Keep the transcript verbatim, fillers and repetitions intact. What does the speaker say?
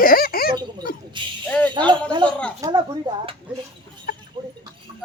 தொட்டு கும்பிடு. நல்லா நல்லா நல்லா குடிடா. குடி. குடி.